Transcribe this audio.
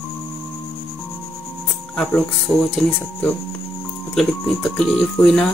आप लोग सोच नहीं सकते हो, मतलब इतनी तकलीफ हुई ना।